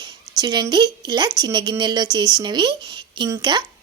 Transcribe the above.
చూడండి, ఇలా చిన్న గిన్నెల్లో చేసినవి. ఇంకా.